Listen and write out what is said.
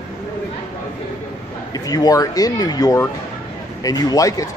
If you are in New York and you like it.